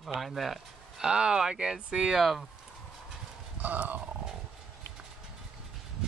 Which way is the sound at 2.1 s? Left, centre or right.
Centre.